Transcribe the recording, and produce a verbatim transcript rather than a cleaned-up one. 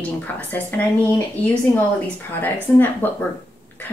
Aging process. And I mean, using all of these products, isn't that what we're